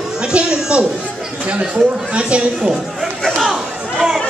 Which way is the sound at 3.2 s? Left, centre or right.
Centre.